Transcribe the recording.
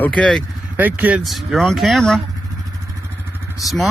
Okay. Hey, kids, you're on camera. Smile.